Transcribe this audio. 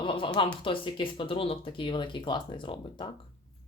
Вам хтось якийсь подарунок такий великий класний зробить, так?